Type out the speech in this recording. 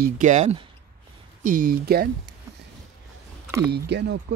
Igen. Igen. Igen, akkor.